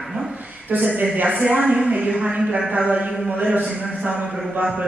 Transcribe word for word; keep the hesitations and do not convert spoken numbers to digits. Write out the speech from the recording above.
¿no? Entonces, desde hace años ellos han implantado allí un modelo, siempre han estado muy preocupados por